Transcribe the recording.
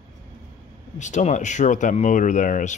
I'm still not sure what that motor there is